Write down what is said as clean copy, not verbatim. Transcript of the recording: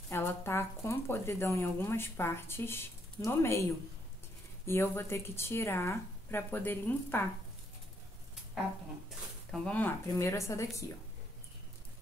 Ela tá com podridão em algumas partes no meio. E eu vou ter que tirar pra poder limpar a planta. Então, vamos lá. Primeiro essa daqui, ó.